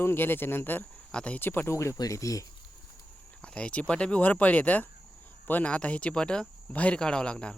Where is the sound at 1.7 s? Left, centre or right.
Left.